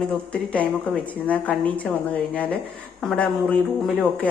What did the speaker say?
ഇത് ഒത്തിരി ടൈമൊക്കെ വെച്ചിരുന്നാൽ കണ്ണീച്ച വന്നു കഴിഞ്ഞാൽ നമ്മുടെ മുറി റൂമിലും ഒക്കെ.